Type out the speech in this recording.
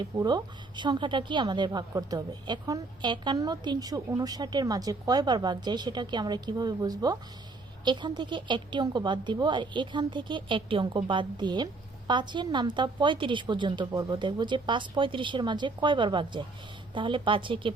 পুরো সংখ্যাটা কি আমাদের ভাগ করতে হবে। এখন 51 359-এর মাঝে কয়বার ভাগ যায় সেটাকে আমরা কিভাবে বুঝবো? এখান থেকে একটি অঙ্ক বাদ দিব আর এখান থেকে একটি অঙ্ক বাদ দিয়ে পাঁচের নামতা 35 পর্যন্ত পড়বো। দেখবো যে 5 35-এর মাঝে কয়বার ভাগ যায়। তাহলে 5 একে।